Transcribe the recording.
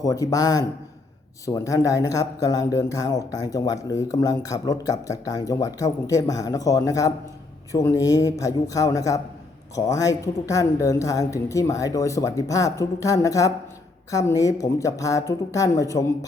ครัวที่บ้าน ส่วนท่านใดนะครับกำลังเดินทางออกต่างจังหวัด หรือกำลังขับรถกลับจากต่างจังหวัดเข้ากรุงเทพมหานครนะครับ ช่วงนี้พายุเข้านะครับ ขอให้ทุกๆท่านเดินทางถึงที่หมายโดยสวัสดิภาพทุกๆท่านนะครับค่ำนี้ผมจะพาทุกๆท่านมาชม